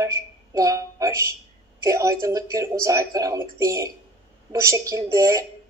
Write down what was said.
var ve aydınlık bir uzay, karanlık değil. Bu şekilde.